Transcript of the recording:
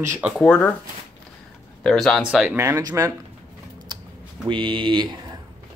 A quarter. There's on-site management. We